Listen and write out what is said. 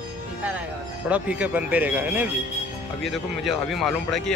फीका रहेगा, थोड़ा फीकापन पे रहेगा, है ना जी। अब ये देखो मुझे अभी मालूम पड़ा कि।